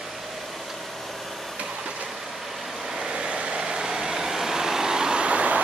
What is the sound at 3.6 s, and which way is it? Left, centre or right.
Vehicle, centre.